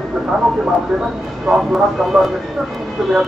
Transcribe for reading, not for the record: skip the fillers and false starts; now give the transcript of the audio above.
किसानों के मामले में तो आप जो है कमला निश्चित रूप से।